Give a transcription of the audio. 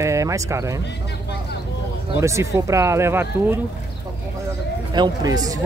É mais caro, né? Agora se for pra levar tudo, é um preço. Se for